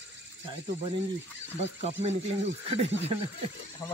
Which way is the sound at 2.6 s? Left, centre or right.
Centre.